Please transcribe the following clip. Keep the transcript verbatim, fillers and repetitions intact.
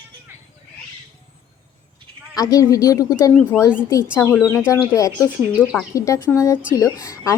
আগের ভিডিওটুকুতে আমি ভয়েস দিতে ইচ্ছা হলো না, জানো তো, এত সুন্দর পাখির ডাক শোনা যাচ্ছিল। আর।